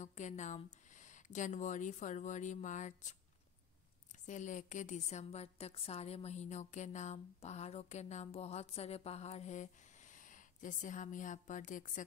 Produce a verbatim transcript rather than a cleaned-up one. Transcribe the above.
के नाम जनवरी, फरवरी, मार्च से लेके दिसंबर तक सारे महीनों के नाम, पहाड़ों के नाम, बहुत सारे पहाड़ है जैसे हम यहाँ पर देख सकते।